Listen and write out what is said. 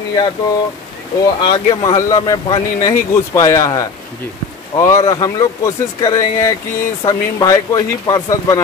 या तो वो आगे मोहल्ला में पानी नहीं घुस पाया है जी। और हम लोग कोशिश करेंगे कि शमीम भाई को ही पार्षद बना।